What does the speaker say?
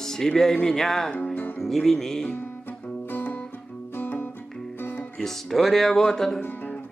Себя и меня не вини. История вот она.